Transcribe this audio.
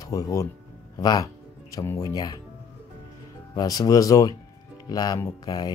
Thổi hồn vào trong ngôi nhà. Và vừa rồi là một cái.